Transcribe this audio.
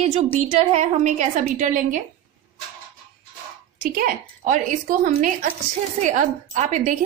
ये जो बीटर है, हम एक ऐसा बीटर लेंगे, ठीक है, और इसको हमने अच्छे से, अब आप देखें।